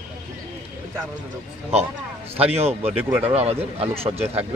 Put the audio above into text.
হ্যাঁ, স্থানীয় ডেকোরেটরও আমাদের আলোকসজ্জায় থাকবে।